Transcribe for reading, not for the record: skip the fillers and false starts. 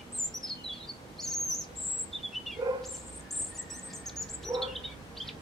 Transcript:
(no speech)